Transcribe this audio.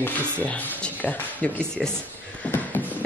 Yo quisiera, chica, yo quisiese.